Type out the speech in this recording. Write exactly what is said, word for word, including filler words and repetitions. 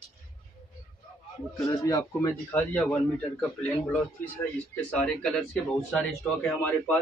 ये कलर भी आपको मैं दिखा दिया। वन मीटर का plain blouse piece है। इसके सारे कलर्स के बहुत सारे स्टॉक है हमारे पास।